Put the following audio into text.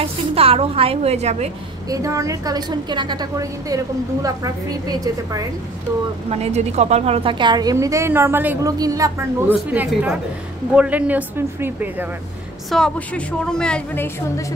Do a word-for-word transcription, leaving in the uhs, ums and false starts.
প্রাইসটা কিন্তু আরও হাই হয়ে যাবে। এই ধরনের কালেকশন কেনাকাটা করে কিন্তু এরকম দুল আপনারা ফ্রি পেয়ে যেতে পারেন। তো মানে যদি কপাল ভালো থাকে। আর এমনিতেই নর্মালি এগুলো কিনলে আপনার নোজপিন একটা golden nose pin free পেয়ে যাবেন। সো অবশ্যই শোরুমে আসবেন এই সুন্দর।